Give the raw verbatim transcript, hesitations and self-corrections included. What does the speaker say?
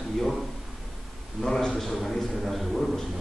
Y yo no las desorganizo ni las revuelvo, sino